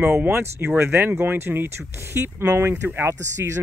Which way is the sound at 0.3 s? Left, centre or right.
Right.